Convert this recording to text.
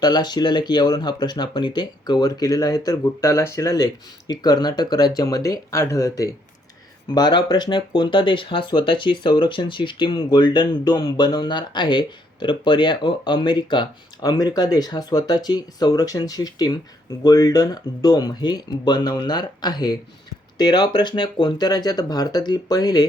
गुट्टाला शिलालेख यावरून हा प्रश्न आपण इथे कव्हर केलेला आहे. तर गुट्टाला शिलालेख ही कर्नाटक राज्यामध्ये आढळते. 12वा प्रश्न आहे, कोणता देश हा स्वतःची संरक्षण system golden dome बनवणार आहे? तर पर्याय अ अमेरिका. अमेरिका देश हा स्वतःची संरक्षण system golden dome ही बनवणार आहे. 13वा प्रश्न आहे, कोणत्या राज्यात भारतातील पहिले